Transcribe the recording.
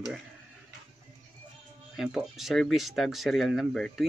Ayan po, service tag serial number.